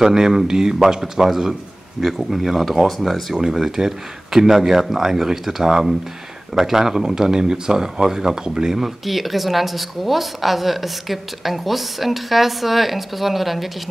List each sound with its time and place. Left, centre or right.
0.0 s speech: centre
3.3 s speech: centre